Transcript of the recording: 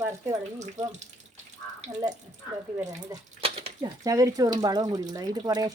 വറുത്ത് കളഞ്ഞ് ഇതിപ്പം നല്ല ഇതാക്കി വരാം. ഇത് ചകിരിച്ചോറും വളവും കൂടിയുള്ള ഇത് കുറേ.